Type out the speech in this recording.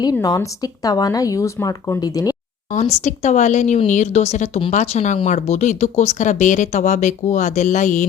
Non stick ತವಾನ use ಮಾಡ್ಕೊಂಡಿದ್ದೀನಿ. Non stick ತವಾಲೆ ನೀವು ನೀರು ದೋಸೆನ ತುಂಬ ಚೆನ್ನಾಗಿ ಮಾಡ್ಬೋದು. ಇದಕ್ಕೋಸ್ಕರ ಬೇರೆ ತವಾ ಬೇಕು ಅದೆಲ್ಲ.